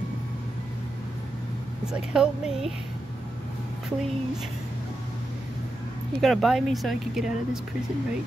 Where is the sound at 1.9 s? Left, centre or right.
Centre.